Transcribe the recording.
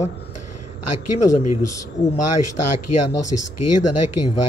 Aqui, meus amigos, o mar está aqui à nossa esquerda, né? Quem vai